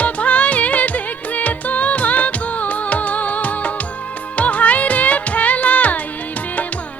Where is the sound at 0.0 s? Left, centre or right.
Left.